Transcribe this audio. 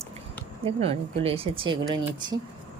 দেখুন অনেকগুলো এসেছে, এগুলো নিচ্ছি।